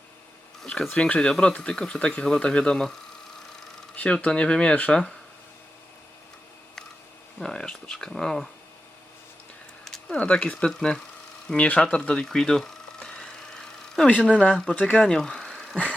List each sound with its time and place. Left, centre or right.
0.6 s a sound: centre
0.9 s speech: centre
3.9 s speech: centre
7.3 s speech: centre
9.8 s a sound: centre
10.2 s speech: centre
13.0 s vehicle: centre
14.1 s speech: centre
15.0 s a sound: centre